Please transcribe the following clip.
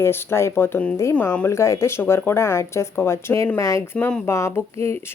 టేస్ట్లో అయిపోతుంది. మామూలుగా అయితే షుగర్ కూడా యాడ్ చేసుకోవచ్చు. నేను మ్యాక్సిమం బాబుకి.